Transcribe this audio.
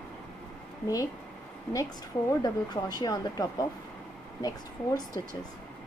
Make next 4 double crochet on the top of next 4 stitches.